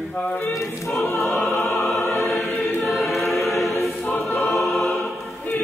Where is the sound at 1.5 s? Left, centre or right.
Left.